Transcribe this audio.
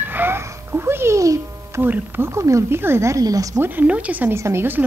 Uy, por poco me olvido de darle las buenas noches a mis amigos.